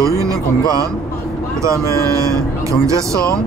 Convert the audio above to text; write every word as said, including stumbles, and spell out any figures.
여유 있는 공간, 그 다음에 경제성.